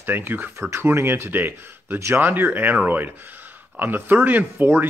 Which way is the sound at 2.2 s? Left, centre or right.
Right.